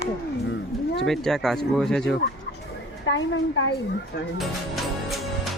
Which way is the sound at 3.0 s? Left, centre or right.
Left.